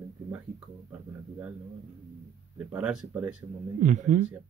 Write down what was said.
Mágico, parto natural, ¿no? Y prepararse para ese momento, para que sea.